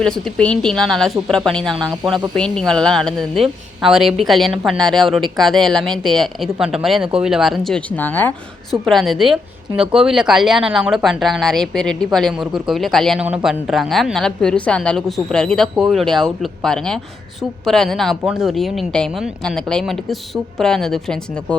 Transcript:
கோவிலை சுற்றி பெயிண்டிங்லாம் நல்லா சூப்பராக பண்ணியிருந்தாங்க. நாங்கள் போனப்போ பெயிண்டிங் வேலைலாம் நடந்திருந்து அவர் எப்படி கல்யாணம் பண்ணார், அவருடைய கதை எல்லாமே இது பண்ணுற மாதிரி அந்த கோவிலை வரைஞ்சி வச்சுருந்தாங்க. சூப்பராக இருந்தது. இந்த கோவிலில் கல்யாணம்லாம் கூட பண்ணுறாங்க நிறைய பேர். ரெட்டிப்பாளையம் முருகர் கோவிலில் கல்யாணம் கூட பண்ணுறாங்க. நல்லா பெருசாக அந்த அளவுக்கு சூப்பராக இருக்குது. இதான் கோவிலுடைய அவுட்லுக் பாருங்கள், சூப்பராக இருந்தது. நாங்கள் போனது ஒரு ஈவினிங் டைமு. அந்த கிளைமேட்டுக்கு சூப்பராக இருந்தது ஃப்ரெண்ட்ஸ் இந்த கோவில்.